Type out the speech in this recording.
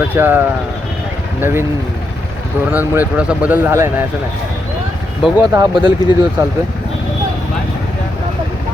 च्या नवीन धोरणांमुळे थोडासा बदल झाला आहे ना, असं नाही. बघू आता हा बदल किती दिवस चालतोय.